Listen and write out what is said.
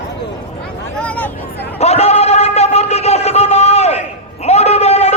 10వ రౌండ్ పూర్తి చేసుకున్నాయి. 3000.